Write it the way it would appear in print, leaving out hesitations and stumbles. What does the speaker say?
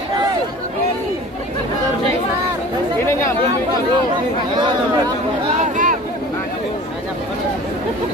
Ini nyambung, nyambung.